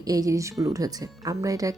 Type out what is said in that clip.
এই জিনিসগুলো উঠেছে। আমরা এটা